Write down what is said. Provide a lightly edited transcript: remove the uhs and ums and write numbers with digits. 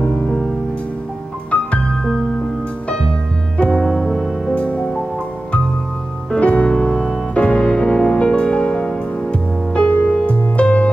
(no speech)